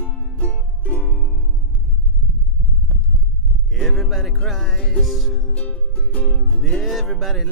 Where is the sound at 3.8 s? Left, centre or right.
Centre.